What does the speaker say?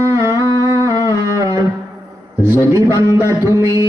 যদি বান্দা তুমি।